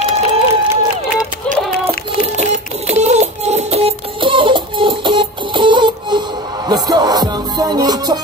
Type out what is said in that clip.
Let's go. 정상인 척.